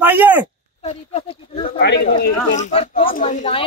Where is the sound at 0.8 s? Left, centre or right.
Left.